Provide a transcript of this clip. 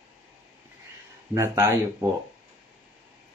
Na tayo po.